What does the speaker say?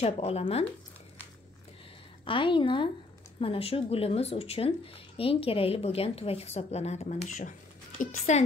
Olaman. Aynan mana shu gulimiz uchun eng kerakli bo'lgan tuvak hisoblanadi mana shu. 2.